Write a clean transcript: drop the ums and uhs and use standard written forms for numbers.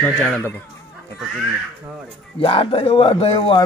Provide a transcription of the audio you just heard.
Channel. ಯಾ ದೈವ ದೈವ.